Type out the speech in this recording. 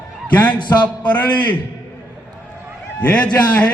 Gangs of Parli हे जे आहे.